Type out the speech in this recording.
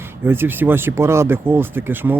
І оці всі ваші поради, холстики, шмол.